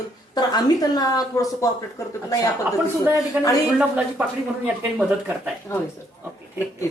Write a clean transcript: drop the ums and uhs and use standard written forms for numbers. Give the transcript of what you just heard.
तर आम्ही त्यांना थोडंसं कोऑपरेट करतो की नाही या पद्धतीचं. आपण सुद्धा या ठिकाणी आणि फुलना फुलाची पाकळी म्हणून या ठिकाणी मदत करताय. होय सर. ओके. नक्कीच.